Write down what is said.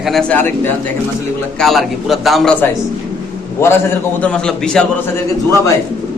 এখানে আছে আরেকটা, দেখেন মাশাআল্লাহ এগুলো কালার কি পুরো দামরা সাইজ, বড় সাইজের কবুতর মাশাআল্লাহ, বিশাল বড় সাইজের জোড়া ভাই।